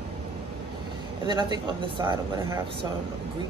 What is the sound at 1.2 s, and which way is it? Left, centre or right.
A woman's voice, centre.